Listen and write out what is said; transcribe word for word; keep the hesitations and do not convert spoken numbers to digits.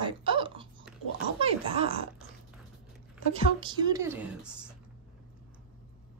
Like, oh, well, I'll buy that. Look how cute it is.